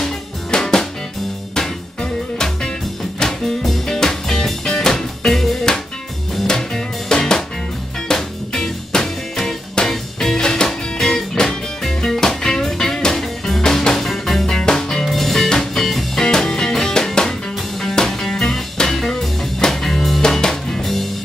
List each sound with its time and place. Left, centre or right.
0.5 s music: centre
6.4 s music: centre
14.4 s music: centre
15.0 s music: centre